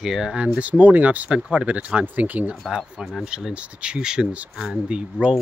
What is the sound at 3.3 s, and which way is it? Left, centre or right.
Speech, centre.